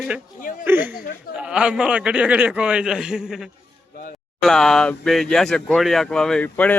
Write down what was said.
આ મારા ઘડીએ ઘડીએ ખોવાઈ જાય. પેલા બે ગયા છે ઘોડી આંકવા, હવે પડે.